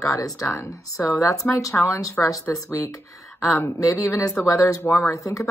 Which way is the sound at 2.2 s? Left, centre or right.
Left.